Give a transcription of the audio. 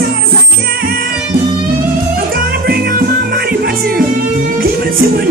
As I can. I'm gonna bring all my money, but you keep it to.